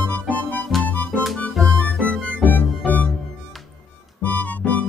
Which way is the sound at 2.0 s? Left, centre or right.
Left.